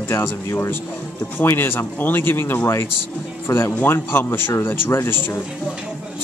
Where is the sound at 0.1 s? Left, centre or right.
Left.